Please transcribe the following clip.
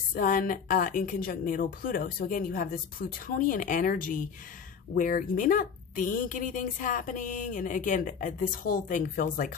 Sun inconjunct natal Pluto. So again, you have this Plutonian energy where you may not think anything's happening. And again, this whole thing feels like